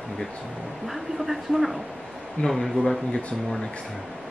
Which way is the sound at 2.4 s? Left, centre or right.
Centre.